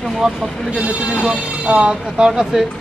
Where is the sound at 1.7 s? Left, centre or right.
Centre.